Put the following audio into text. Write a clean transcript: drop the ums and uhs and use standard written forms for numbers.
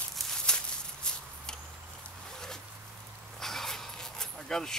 I got to